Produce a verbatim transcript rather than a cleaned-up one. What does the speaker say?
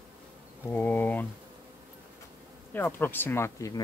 Bun. E aproximativ, nu.